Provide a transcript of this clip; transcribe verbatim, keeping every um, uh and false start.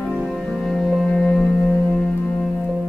(no speech)